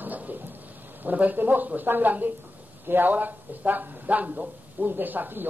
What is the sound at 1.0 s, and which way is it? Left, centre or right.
Speech, right.